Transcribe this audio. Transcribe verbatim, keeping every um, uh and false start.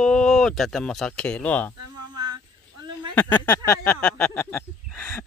Chả tao mà sao khể luôn.